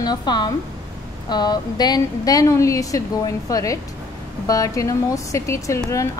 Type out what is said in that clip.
On a farm, then only you should go in for it. But most city children